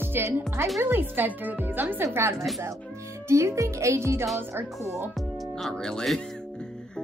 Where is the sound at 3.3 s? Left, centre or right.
Right.